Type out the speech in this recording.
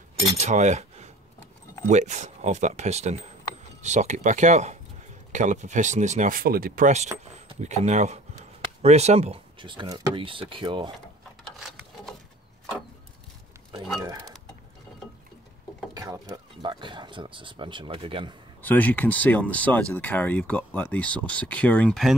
The entire width of that piston socket back out. Caliper piston is now fully depressed. We can now reassemble. Just going to resecure the caliper back to that suspension leg again. So as you can see on the sides of the carrier, you've got like these sort of securing pins.